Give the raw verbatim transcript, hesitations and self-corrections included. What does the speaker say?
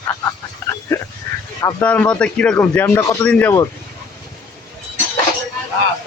আপনার মতে কিরকম জ্যামটা কতদিন যাবত?